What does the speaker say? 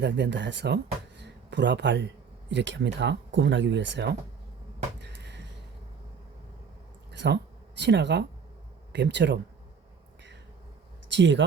해당된다 해서 불화발 이렇게 합니다. 구분하기 위해서요. 그래서 신하가 뱀처럼, 지혜가